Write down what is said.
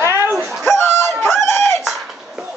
Come on, College!